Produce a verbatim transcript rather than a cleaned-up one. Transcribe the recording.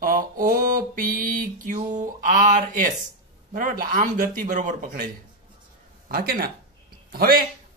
O P Q R S, બરાબર? એટલે આમ ગતિ બરોબર પકડે છે, હા કે ના? હવે.